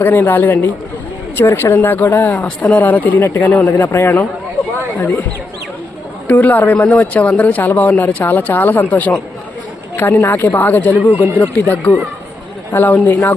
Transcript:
నేను రాలేదండి. చివరి క్షణం దాకా కూడా వస్తానో రానో తెలియనట్టుగానే ఉన్నది నా ప్రయాణం. అది టూర్లో 60 మంది వచ్చాము, అందరూ చాలా బాగున్నారు, చాలా చాలా సంతోషం. కానీ నాకే బాగా జలుబు, గొంతు నొప్పి, దగ్గు అలా ఉంది. నా.